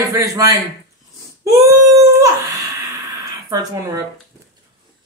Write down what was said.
Finished mine. Woo! First one we're up.